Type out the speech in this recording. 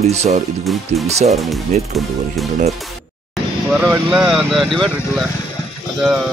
போலீசார் இது குறித்து விசாரணை மேற்கொண்டு வருகின்றனர். வர வழியில் அந்த டிவைடர் இருக்குல்ல, அந்த